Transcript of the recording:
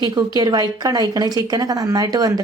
കുക്കി ഒരു വൈക്കാണ് അയക്കണേ. ചിക്കനൊക്കെ നന്നായിട്ട് വെന്ത്.